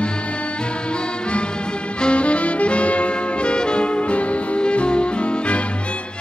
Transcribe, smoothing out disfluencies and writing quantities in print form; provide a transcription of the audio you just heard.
(no speech)